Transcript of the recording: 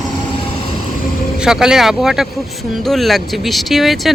সকালের আবহাওয়াটা খুব সুন্দর লাগছে, বৃষ্টি হয়েছে।